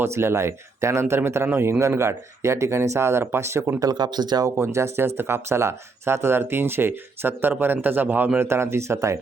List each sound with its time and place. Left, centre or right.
0.0 s speech: right
3.8 s speech: right
4.5 s speech: right